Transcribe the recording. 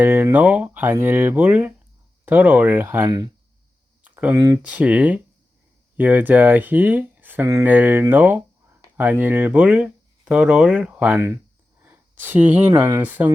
노 안일불 더롤한 끙치 여자희 성넬노 안일불 더롤환 치희는.